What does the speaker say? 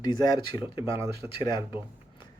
Desire ছিল যে বাংলাদেশটা ছেড়ে আসবো।